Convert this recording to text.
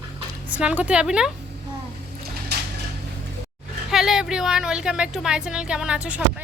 স্নান করতে যাবি না? Hello everyone, welcome back to my channel. কেমন আছো সবাই?